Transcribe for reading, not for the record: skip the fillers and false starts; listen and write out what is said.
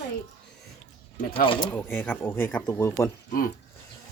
ແມ່ເຖົ້າ. โอเคครับ โอเคครับ ทุกคน